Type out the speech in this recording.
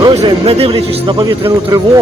Друзі, не дивлячись на повітряну тривогу,